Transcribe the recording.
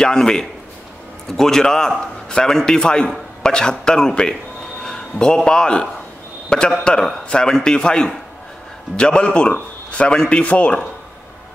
91, Gujarat 75 75 रुपये, भोपाल 75 75, जबलपुर 74।